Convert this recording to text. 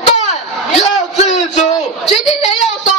断要自主，决定权用手。